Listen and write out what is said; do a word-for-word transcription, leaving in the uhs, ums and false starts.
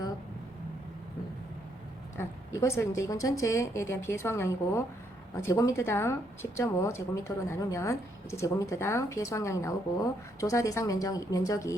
음. 아, 이것을 이제 이건 전체에 대한 피해 수확량이고 어, 제곱미터당 십 점 오 제곱미터로 나누면 이제 제곱미터당 피해 수확량이 나오고 조사 대상 면적, 면적이.